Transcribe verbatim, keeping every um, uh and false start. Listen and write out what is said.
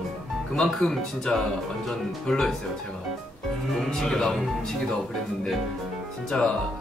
그만큼 진짜 완전 별로였어요. 제가 몸치기도 하고 뭉치기도 하고 그랬는데 진짜.